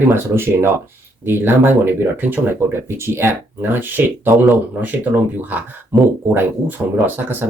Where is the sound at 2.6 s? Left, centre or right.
Right.